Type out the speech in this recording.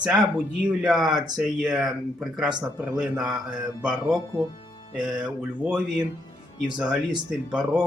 Ця будівля — це є прекрасна перлина бароко у Львові, і взагалі стиль бароко.